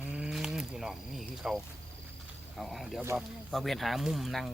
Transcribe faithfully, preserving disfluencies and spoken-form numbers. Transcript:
อืมพี่น้องนี่คือเขา เอาเอาเดี๋ยวบ่บ่เวียนหามุมนั่ง.